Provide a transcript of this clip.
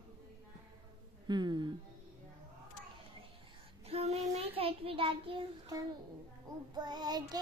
हमें मैं छत पे जाती हूँ ऊपर।